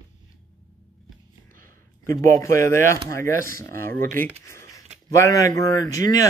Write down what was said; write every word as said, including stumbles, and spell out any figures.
Good ball player there, I guess. Uh, rookie. Vladimir Guerrero Junior.